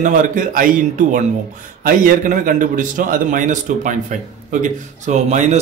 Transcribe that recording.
என்னவா இருக்குது? I into 1 ohm. I ஏற்கனவே கண்டுபிடிச்சிட்டோம், அது -2.5. Okay, so minus.